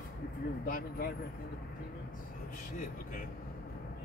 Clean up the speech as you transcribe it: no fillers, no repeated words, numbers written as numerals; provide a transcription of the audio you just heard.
If you're a diamond driver at the end of 15 minutes. Oh shit. Okay.